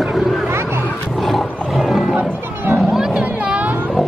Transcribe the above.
こっちで見よう。どうすんの？